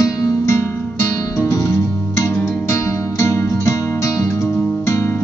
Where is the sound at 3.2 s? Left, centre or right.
Left.